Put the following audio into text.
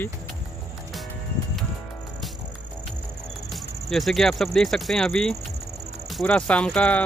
जैसे कि आप सब देख सकते हैं अभी पूरा शाम का